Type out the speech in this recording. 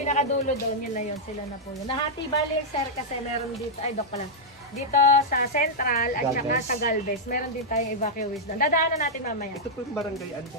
Pinakadulo doon, yun na yun, sila na po yun. Nahati bali, sir, kasi meron dito, ay, dok pala. Dito sa Central at saka sa Galvez, meron din tayong evacuees doon. Dadaanan natin mamaya. Ito po yung barangay, ano po?